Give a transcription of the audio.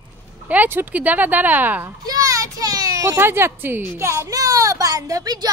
এই ছুটকি, দাঁড়া দাঁড়া, কোথায় যাচ্ছিস? কেন বান্ধবী?